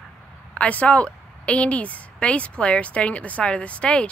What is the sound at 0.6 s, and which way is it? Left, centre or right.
A woman's voice, left.